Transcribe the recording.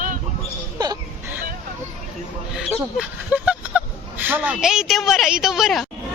ए, इथे उभं राहा, इथे उभं राहा.